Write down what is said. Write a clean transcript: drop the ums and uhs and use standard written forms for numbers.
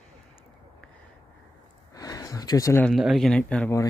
Ko'chalarida erganaklar bor.